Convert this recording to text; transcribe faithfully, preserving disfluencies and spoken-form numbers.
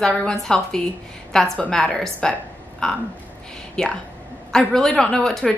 Everyone's healthy, that's what matters. But um, yeah, I really don't know what to